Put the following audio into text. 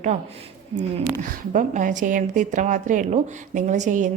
കേട്ടോ. അപ്പം ചെയ്യേണ്ടത് ഇത്ര മാത്രമേ ഉള്ളൂ. നിങ്ങൾ ചെയ്യുന്ന.